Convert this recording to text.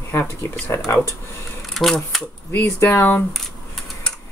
We have to keep his head out. We're going to flip these down.